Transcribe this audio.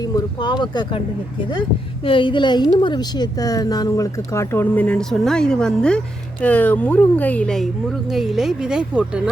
ஒரு பாவக்காய் கண்டு நிற்கிது. இதில் இன்னும் ஒரு விஷயத்தை நான் உங்களுக்கு காட்டணும். என்னென்னு சொன்னால், இது வந்து முருங்கை இலை விதை போட்டேன்னா.